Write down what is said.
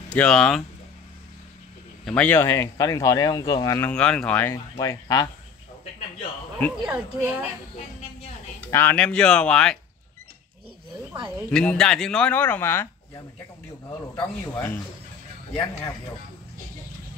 Giờ hả? Mấy giờ thì có điện thoại đấy không Cường, anh không có điện thoại quay hả? Chắc 5 giờ. Giờ chưa? À 5 giờ vậy. Nên đài tiếng nói rồi mà. Giờ mình chắc con điều nữa lộ trống nhiều hả? Ừ. Dán hao nhiều.